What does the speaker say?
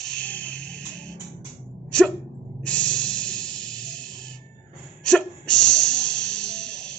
Sh. Sh.